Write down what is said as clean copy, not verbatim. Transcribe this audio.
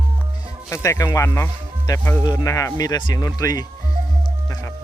ตั้งแต่กลางวันเนาะแต่เผอิญนะฮะมีแต่เสียงดนตรี นะครับ